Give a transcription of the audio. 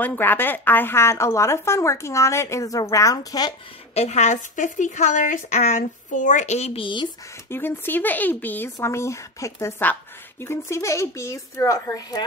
And grab it. I had a lot of fun working on it. It is a round kit. It has 50 colors and 4 ABs. You can see the ABs. Let me pick this up. You can see the ABs throughout her hair.